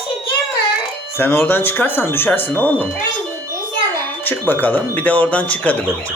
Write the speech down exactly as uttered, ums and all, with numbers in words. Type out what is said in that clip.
Çıkayım. Sen oradan çıkarsan düşersin oğlum. Hayır, düşemem. Çık bakalım. Bir de oradan çık hadi babacığım.